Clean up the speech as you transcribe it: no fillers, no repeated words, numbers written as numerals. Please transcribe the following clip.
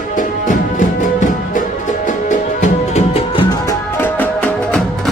(no speech)